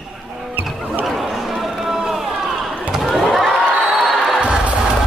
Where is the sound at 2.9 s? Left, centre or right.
Centre.